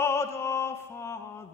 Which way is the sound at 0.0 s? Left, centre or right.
Left.